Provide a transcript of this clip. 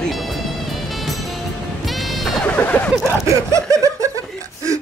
غريبة.